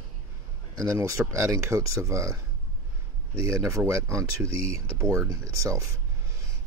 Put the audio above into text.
And then we'll start adding coats of the NeverWet onto the board itself.